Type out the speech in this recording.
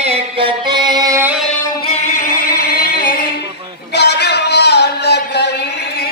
कटेंगी गरवा लगई।